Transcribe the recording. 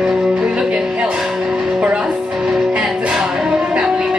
We look at health for us and our family.